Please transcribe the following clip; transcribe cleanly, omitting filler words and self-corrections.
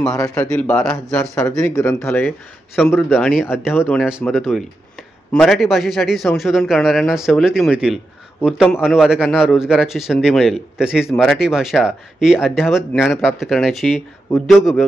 महाराष्ट्रातील 12,000 सार्वजनिक ग्रंथालये समृद्ध आणि अद्ययावत होण्यास मदत होईल. मराठी भाषेसाठी संशोधन करणाऱ्यांना सवलती मिळतील. उत्तम अनुवादकांना रोजगाराची संधी मिळेल. तसेच मराठी भाषा ही अद्ययावत ज्ञान प्राप्त करण्याची उद्योग.